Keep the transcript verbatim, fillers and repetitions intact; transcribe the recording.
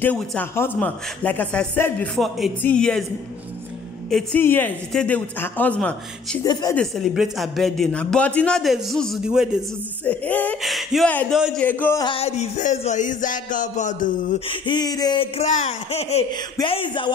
Dey with her husband. Like as I said before, eighteen years, eighteen years e take dey with her husband. She dey first dey celebrate her birthday na, but e no dey zuzu the way dey zuzu say, hey, Yul Edochie go hide the face for inside cupboard o, e dey cry. Hey, where is our